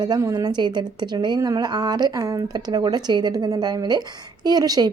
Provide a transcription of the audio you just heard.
മൂന്നെണ്ണം ചെയ്തെടുത്തിട്ടുണ്ട്. ഇനി നമ്മൾ 6 പെറ്റൽ കൂടെ ചെയ്തെടുക്കുന്ന ടൈമിൽ ഈ ഒരു ഷേപ്പ്.